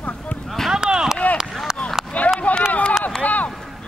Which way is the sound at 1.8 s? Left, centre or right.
Left.